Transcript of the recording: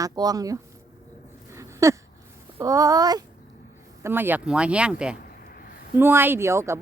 ากองอยู่ โอ้ย แต่มาอยากหัวแฮงแต่ หน่วยเดียวก็